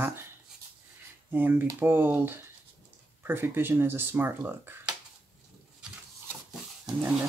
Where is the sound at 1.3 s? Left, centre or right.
Right.